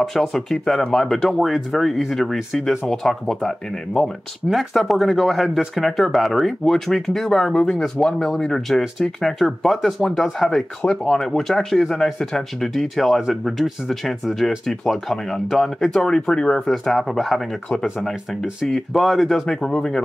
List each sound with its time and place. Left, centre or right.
0.0 s speech: centre
4.5 s speech: centre
16.3 s speech: left
16.6 s speech: centre
18.7 s speech: centre